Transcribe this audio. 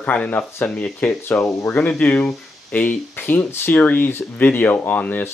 Kind enough to send me a kit, so we're going to do a paint series video on this.